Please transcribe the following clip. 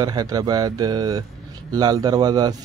Hyderabad Lal Darwaza.